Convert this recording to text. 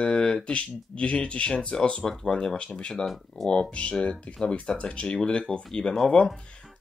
10 tysięcy osób aktualnie właśnie wysiadało przy tych nowych stacjach, czyli Ulrychów i Bemowo.